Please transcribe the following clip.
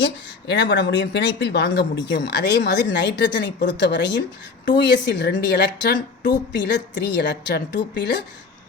என்ன பண்ண முடியும்? பிணைப்பில் வாங்க முடியும். அதே மாதிரி நைட்ரஜனை பொறுத்தவரையும் 2sஇல் 2 எலக்ட்ரான், 2pயில் 3 எலக்ட்ரான், 2pயில்.